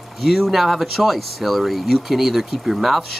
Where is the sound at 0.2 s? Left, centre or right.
Centre.